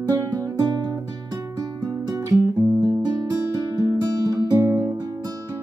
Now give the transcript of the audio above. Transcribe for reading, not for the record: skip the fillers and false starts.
(no speech)